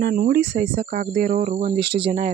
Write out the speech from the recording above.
ನೋಡಿ ಸಹಿಸೋಕ್ಕಾಗದೇ ಇರೋರು ಒಂದಿಷ್ಟು ಜನ.